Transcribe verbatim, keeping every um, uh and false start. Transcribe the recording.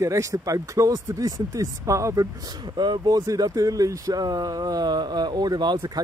Gerechnet beim Kloster dies und dies haben, äh, wo sie natürlich äh, äh, ohne Walser kein